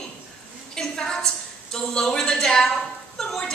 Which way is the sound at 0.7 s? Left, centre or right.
Centre.